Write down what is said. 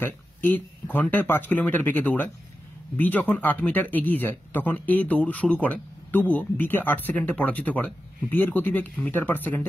এ ঘন্টায় 5 কিলোমিটার বেগে দৌড়ায়। বি যখন 8 মিটার এগিয়ে যায় তখন এ দৌড় শুরু করে, তবুও বিকে 8 সেকেন্ডে পরাজিত করে। বি এর গতিবেগ মিটার পার সেকেন্ডে।